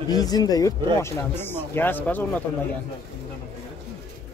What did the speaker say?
Benzinda yuribdi mashinamiz. Gaz paz o'rnatilmagan.